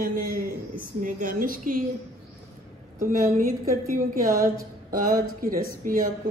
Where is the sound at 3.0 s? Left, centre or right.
Right.